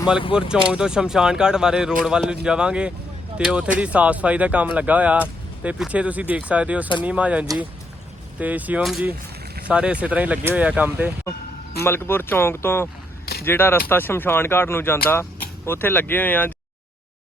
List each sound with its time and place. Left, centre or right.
0.3 s speech: centre
11.8 s speech: centre